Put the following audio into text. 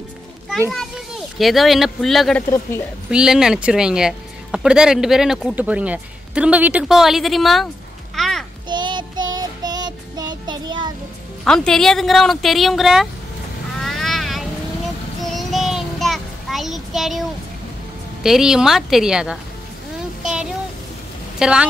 ஏதோ என்ன புள்ள கடத்துற பிள்ளைன்னு நினச்சிருவீங்க. அப்படிதான் ரெண்டு பேரும் என்ன கூட்டு போறீங்க. திரும்ப வீட்டுக்கு போக வழி தெரியுமா? தெரியாது. அவன் தெரியாதுங்கிற, உனக்கு தெரியுங்கிற. வழி தெரியும். தெரியுமா தெரியாதா? தெரியும். சரி வாங்க.